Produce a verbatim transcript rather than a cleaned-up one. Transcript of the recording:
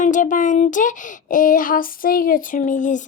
Önce bence e, hastayı götürmeliyiz.